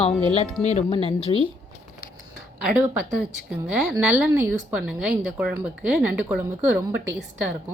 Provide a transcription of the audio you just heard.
அவங்க எல்லாத்துக்குமே ரொம்ப நன்றி. அடுப்பை பற்ற வச்சுக்கோங்க. நல்லெண்ணெய் யூஸ் பண்ணுங்கள் இந்த குழம்புக்கு. நண்டு குழம்புக்கு ரொம்ப டேஸ்ட்டாக இருக்கும்.